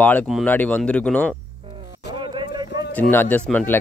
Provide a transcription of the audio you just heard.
பாலுக்கு முன்னாடி வந்திருக்கணும். சின்ன அட்ஜஸ்ட்மெண்ட்டில்.